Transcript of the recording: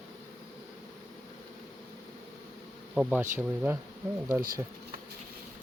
Побачили, да? Ну, далі.